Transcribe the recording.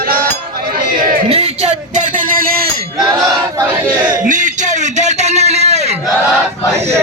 नीटच्या विद्यार्थ्यांना न्याय, नीटच्या विद्यार्थ्यांना न्याय.